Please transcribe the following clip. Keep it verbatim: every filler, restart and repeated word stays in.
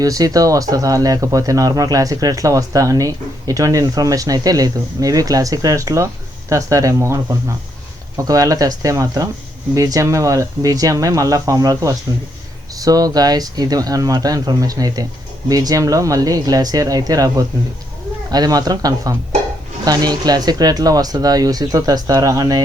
యూసీతో వస్తుందా లేకపోతే normal classic రేట్స్లో వస్తా అని ఎటువంటి ఇన్ఫర్మేషన్ అయితే లేదు. మేబీ క్లాసిక్ రేట్స్లో తెస్తారేమో అనుకుంటున్నాం. ఒకవేళ తెస్తే మాత్రం బీజిఎంఐ వాళ్ళ బీజిఎంఐ మళ్ళీ ఫామ్లోకి వస్తుంది. సో గాయస్, ఇది అనమాట ఇన్ఫర్మేషన్ అయితే. బీజిఎంలో మళ్ళీ గ్లాసియర్ అయితే రాబోతుంది, అది మాత్రం కన్ఫామ్. కానీ క్లాసిక్ రేట్లో వస్తుందా, యూసీతో తెస్తారా అనే.